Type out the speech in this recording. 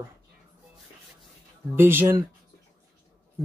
Vision.